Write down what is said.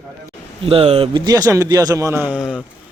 இந்த வித்தியாசம் வித்தியாசமான.